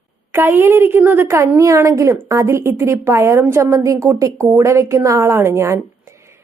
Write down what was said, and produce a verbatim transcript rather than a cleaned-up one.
കയ്യിലിരിക്കുന്നത് കഞ്ഞിയാണെങ്കിലും അതിൽ ഇത്തിരി പയറും ചമ്മന്തിയും കൂട്ടി കൂടെ വെക്കുന്ന ആളാണ് ഞാൻ.